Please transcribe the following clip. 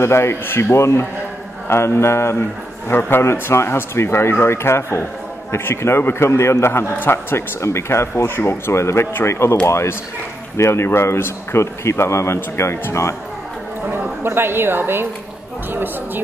The day she won, and her opponent tonight has to be very, very careful. If she can overcome the underhanded tactics and be careful, she walks away with the victory. Otherwise, Leonie Rose could keep that momentum going tonight. I mean, what about you, Elbie? Do you